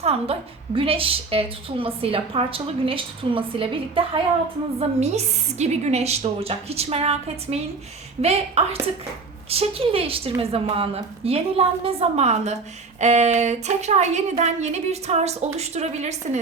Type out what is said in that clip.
Tam da güneş tutulmasıyla, parçalı güneş tutulmasıyla birlikte hayatınızda mis gibi güneş doğacak. Hiç merak etmeyin. Ve artık şekil değiştirme zamanı, yenilenme zamanı, tekrar yeniden yeni bir tarz oluşturabilirsiniz.